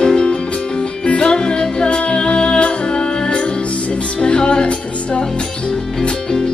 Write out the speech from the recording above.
From the past, it's my heart that stops.